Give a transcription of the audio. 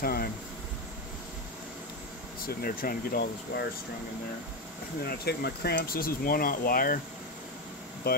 Time sitting there trying to get all this wire strung in there. And then I take my crimps. This is 1/0 wire, but